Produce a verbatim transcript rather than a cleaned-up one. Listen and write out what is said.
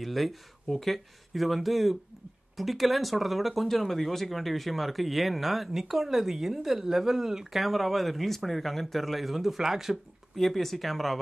இல்லை. ஓகே, இது வந்து பிடிக்கலன்னு சொல்கிறத விட கொஞ்சம் நம்ம இதை யோசிக்க வேண்டிய விஷயமா இருக்குது. ஏன்னா நிக்கானில் இது எந்த லெவல் கேமராவாக இதை ரிலீஸ் பண்ணியிருக்காங்கன்னு தெரில. இது வந்து ஃப்ளாக்ஷிப் ஏபிஎஸ்சி கேமராவா?